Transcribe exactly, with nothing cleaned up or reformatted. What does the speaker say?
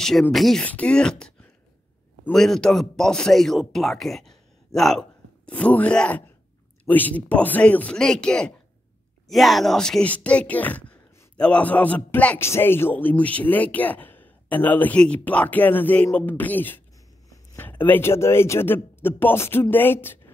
Als je een brief stuurt, moet je er toch een postzegel op plakken. Nou, vroeger hè, moest je die postzegels likken. Ja, dat was geen sticker. Dat was als een plekzegel, die moest je likken. En dan ging je plakken en dat deed je hem op de brief. En weet je wat, weet je wat de, de post toen deed?